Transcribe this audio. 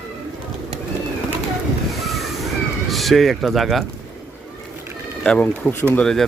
সেই একটা জায়গা এবং খুব সুন্দর। এই যে।